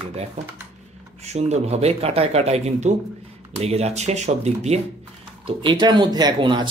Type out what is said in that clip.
দেখো সুন্দরভাবে কাটায় কাটায় কিন্তু লেগে যাচ্ছে সব দিক দিয়ে। তো এটার মধ্যে এখন আছে।